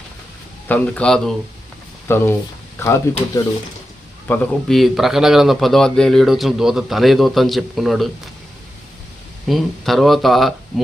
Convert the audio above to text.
తనది కాదు, తను కాపీ కొట్టాడు. ఈ ప్రకటన గ్రంథం 10వ అధ్యాయంలో 7వ వచనం దూత తనే దూత అని చెప్పుకున్నాడు. తర్వాత.